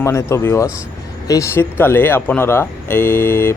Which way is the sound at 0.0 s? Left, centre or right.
Left.